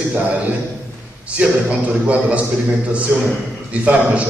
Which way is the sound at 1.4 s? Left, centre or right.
Right.